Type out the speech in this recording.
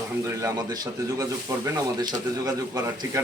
আলহামদুলিল্লাহ আমাদের সাথে যোগাযোগ করবেন। আমাদের সাথে যোগাযোগ করার ঠিকানা।